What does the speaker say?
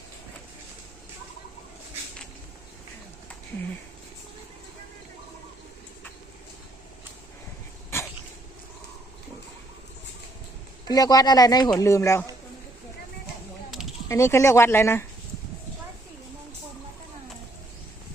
เรียกวัดอะไรนะหนลืมแล้ว อันนี้เขาเรียกวัดอะไรนะ วัดศรีมงคลรัตนา